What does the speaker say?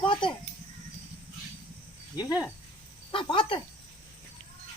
பார்த்தேன். இல்ல. நான் பார்த்தேன்.